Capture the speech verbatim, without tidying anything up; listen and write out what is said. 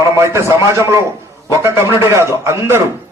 మనం అయితే సమాజంలో ఒక కమ్యూనిటీ కాదు, అందరూ.